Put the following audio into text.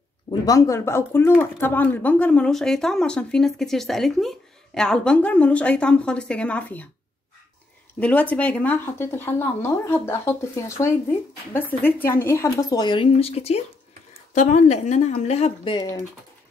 والبنجر بقى وكله. طبعا البنجر ملوش اي طعم، عشان في ناس كتير سألتني على البنجر، ملوش اي طعم خالص يا جماعة فيها. دلوقتي بقى يا جماعة حطيت الحلة على النار، هبدا أحط فيها شوية زيت، بس زيت يعني إيه حبه صغيرين مش كتير طبعا، لأن أنا عاملاها.